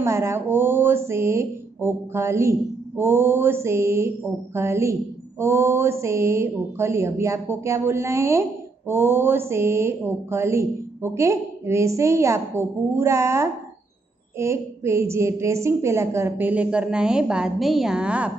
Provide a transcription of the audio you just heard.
हमारा ओ से ओखली, ओ से ओखली, ओ से ओखली। अभी आपको क्या बोलना है? ओ से ओखली। ओके, वैसे ही आपको पूरा एक पेज ये ट्रेसिंग पहले करना है, बाद में यहाँ।